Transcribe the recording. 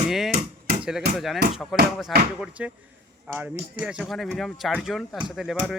মেয়ে, ছেলেকে তো জানেন, সকলে আমাকে সাহায্য করছে। আর মিস্ত্রি আছে ওখানে মিনিমাম 4 জন, তার সাথে লেবার।